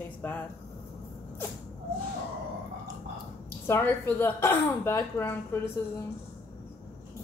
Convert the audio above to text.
Tastes bad. Sorry for the background criticism.